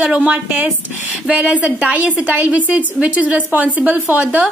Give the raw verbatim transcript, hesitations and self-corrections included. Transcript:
Aroma test, whereas the diacetyl, which is which is responsible for the